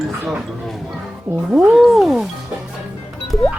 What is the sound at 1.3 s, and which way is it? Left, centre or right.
Speech, centre.